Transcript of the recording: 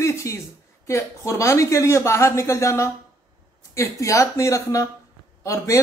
चीज कि कुर्बानी के लिए बाहर निकल जाना, एहतियात नहीं रखना और।